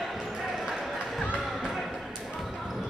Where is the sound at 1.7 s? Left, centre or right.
Centre.